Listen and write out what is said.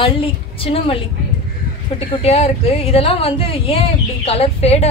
மல்லி, சின்ன மல்லி குட்டி குட்டியா இருக்கு. இதெல்லாம் வந்து ஏன் இப்படி கலர் ஃபேட்